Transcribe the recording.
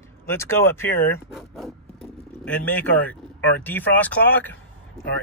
Let's go up here and make our defrost clock, our